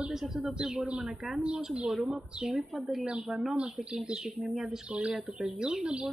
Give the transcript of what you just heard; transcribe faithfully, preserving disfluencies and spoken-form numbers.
Αυτό το οποίο μπορούμε να κάνουμε όσο μπορούμε από τη στιγμή που αντιλαμβανόμαστε εκείνη τη στιγμή μια δυσκολία του παιδιού, να μπορούμε.